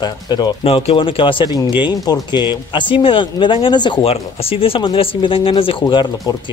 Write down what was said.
Pero no, qué bueno que va a ser in-game porque así me dan ganas de jugarlo. Así de esa manera sí me dan ganas de jugarlo porque